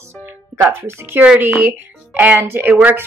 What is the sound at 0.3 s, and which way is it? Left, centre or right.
Speech, right.